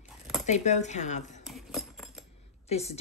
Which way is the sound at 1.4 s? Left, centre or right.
Centre.